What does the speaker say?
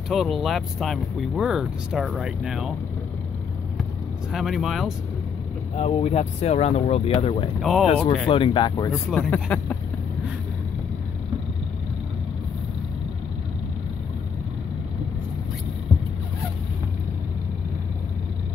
Total lapse time if we were to start right now is how many miles? Well, we'd have to sail around the world the other way. because Oh, okay. We're floating backwards. We're floating backwards.